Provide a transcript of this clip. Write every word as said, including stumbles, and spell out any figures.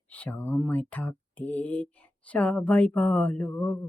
সময় থাকতে সবাই বলো।